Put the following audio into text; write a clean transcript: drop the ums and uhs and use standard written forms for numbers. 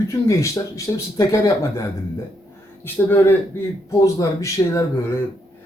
Bütün gençler işte hepsi teker yapma derdinde. İşte böyle bir pozlar, bir şeyler böyle.